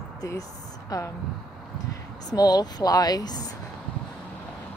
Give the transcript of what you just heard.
These small flies.